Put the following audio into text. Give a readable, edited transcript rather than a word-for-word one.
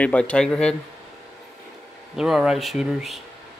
Made by Tigerhead. They're alright shooters.